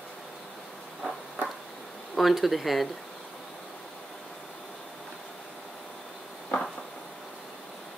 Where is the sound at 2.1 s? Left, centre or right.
Centre.